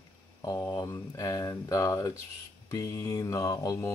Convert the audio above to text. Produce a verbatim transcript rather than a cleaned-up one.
Um, and uh, it's been uh, almost.